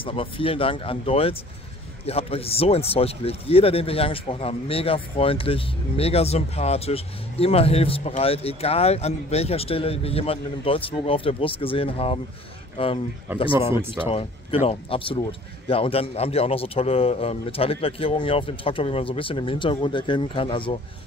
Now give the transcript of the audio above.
Aber vielen Dank an Deutz. Ihr habt euch so ins Zeug gelegt. Jeder, den wir hier angesprochen haben, mega freundlich, mega sympathisch, immer hilfsbereit, egal an welcher Stelle wir jemanden mit einem Deutz-Logo auf der Brust gesehen haben. Das war wirklich toll. Genau, ja. Absolut. Ja, und dann haben die auch noch so tolle Metallic-Lackierungen hier auf dem Traktor, wie man so ein bisschen im Hintergrund erkennen kann. Also